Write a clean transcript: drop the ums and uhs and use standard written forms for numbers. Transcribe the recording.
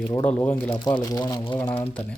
ರೋಡಲ್ಲಿ ಹೋಗಂಗಿಲ್ಲಪ್ಪ, ಅಲ್ಲಿಗೆ ಹೋಗೋಣ ಹೋಗೋಣ ಅಂತಾನೆ.